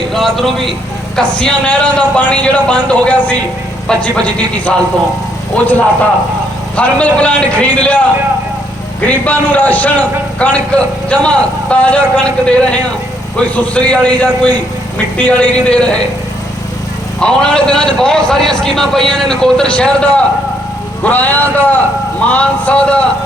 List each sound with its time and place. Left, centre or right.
0.1 s a man's voice: centre
9.0 s a man's voice: left
17.2 s a man's voice: centre